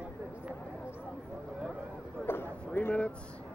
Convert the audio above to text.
3 minutes.